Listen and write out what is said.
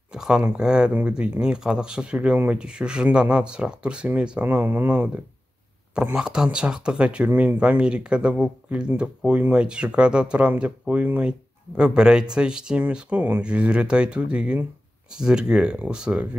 Ханым кәдімгідей не қазақша сөйлей алмайды, еще жынданады, сұрақ дұрыс емес, анау мынау деп. Бір мақтаншақтық әйтеуір, мен Америкада болып келдім деп қоймайды, ЖК-да тұрамын деп қоймайды. Бір айтса ештеңе емес қой, оны 100 рет айту деген. Сіздерге осы.